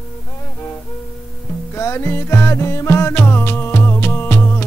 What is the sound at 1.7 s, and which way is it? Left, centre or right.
Music, left.